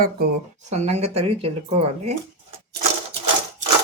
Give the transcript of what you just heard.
సన్నంగా తరిగి జల్లుకోవాలి.